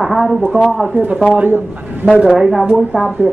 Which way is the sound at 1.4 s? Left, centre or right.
Right.